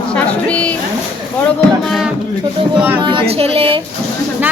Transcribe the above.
শাশুড়ি, বড় বৌমা, ছোট বৌমা, ছেলে।